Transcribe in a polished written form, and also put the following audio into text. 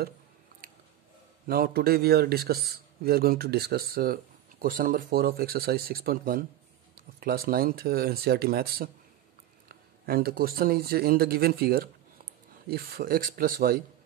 Now today we are going to discuss question number 4 of exercise 6.1 of class 9th NCERT Maths. And the question is, in the given figure, if x plus y